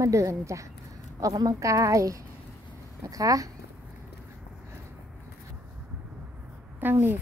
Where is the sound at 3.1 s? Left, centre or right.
Right.